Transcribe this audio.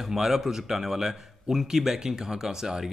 हमारा प्रोजेक्ट आने वाला है, उनकी बैकिंग कहाँ कहाँ से आ रही है।